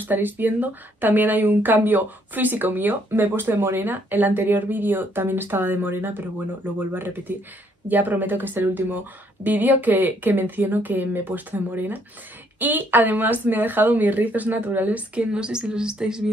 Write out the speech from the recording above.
Estaréis viendo, también hay un cambio físico mío, me he puesto de morena. El anterior vídeo también estaba de morena, pero bueno, lo vuelvo a repetir. Ya prometo que es el último vídeo que menciono que me he puesto de morena. Y además me he dejado mis rizos naturales, que no sé si los estáis viendo.